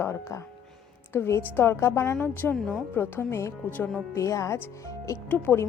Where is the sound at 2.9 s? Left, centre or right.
Left.